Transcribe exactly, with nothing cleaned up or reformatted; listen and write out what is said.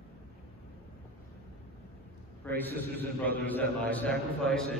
Pray, sisters and brothers, that my sacrifice and